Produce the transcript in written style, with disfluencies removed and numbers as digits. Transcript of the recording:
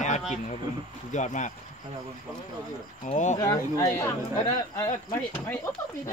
อาร์ตกินครับผม สุดยอดมาก โอ้ ไอ้ มาพี่ มาพี่